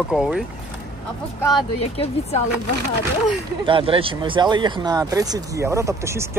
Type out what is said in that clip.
Розпаковуй. Авокадо, як і обіцяли, багато. Так, до речі, ми взяли їх на 30 євро, тобто 6.